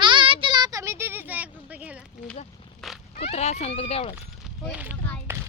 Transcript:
हा, चला आता मी दीदीचा 1 रुपये घेणार. जा. कुत्रा असन बघ देवळात. होय ना काय.